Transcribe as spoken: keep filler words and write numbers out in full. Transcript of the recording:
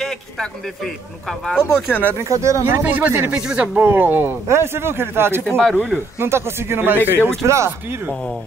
É que tá com defeito no cavalo. Ô, Boquinha, não é brincadeira não. E ele fez tipo assim, ele fez tipo assim. É, você viu que ele tá, tipo, ele barulho. Não tá conseguindo mais ele deu o último suspiro. Oh.